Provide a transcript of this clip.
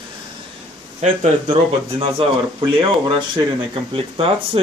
Это робот-динозавр Плео в расширенной комплектации.